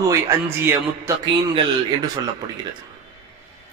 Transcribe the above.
அஞ்சிய முத்தகீன்கள் என்று சொல்லப்படுகிறது.